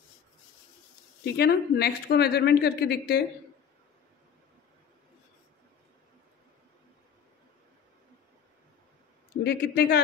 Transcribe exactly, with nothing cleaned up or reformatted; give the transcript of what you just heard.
ठीक है ना। नेक्स्ट को मेजरमेंट करके देखते हैं ये कितने का।